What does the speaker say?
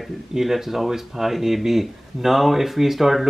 Elapse is always pi AB. Now if we start